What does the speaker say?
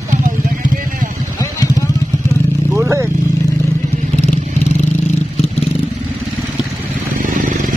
Boleh.